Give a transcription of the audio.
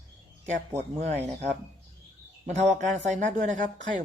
แก้ปวดเมื่อยนะครับ บรรเทาอาการไซนัสด้วยนะครับไข้